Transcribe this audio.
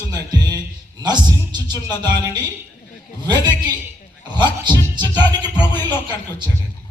అంటే నశించుచున్న దానిని వెదకి రక్షించటానికి ప్రభు ఈ లోకానికి వచ్చాడండి.